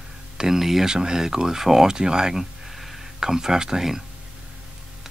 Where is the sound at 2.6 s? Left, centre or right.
Centre.